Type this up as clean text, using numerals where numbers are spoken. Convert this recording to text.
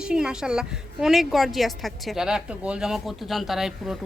মাশাআল্লাহ অনেক গর্জিয়াস থাকছে। যারা একটা গোল জামা করতে চান তারা এই পুরো।